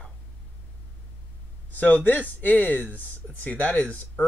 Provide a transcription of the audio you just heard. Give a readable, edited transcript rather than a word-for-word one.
So this is, let's see, that is